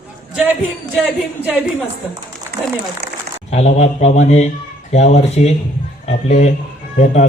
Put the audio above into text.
जय भीम, जय भीम, जय भीम असतं. धन्यवाद. सालाबादप्रमाणे यावर्षी आपले वेर्णा.